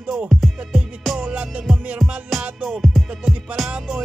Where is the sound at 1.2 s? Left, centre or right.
Right.